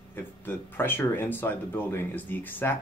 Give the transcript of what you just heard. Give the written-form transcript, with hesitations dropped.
If the pressure inside the building is the exact